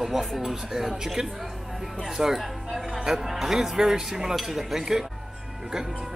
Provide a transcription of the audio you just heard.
Waffles and chicken. So I think it's very similar to the pancake. Okay.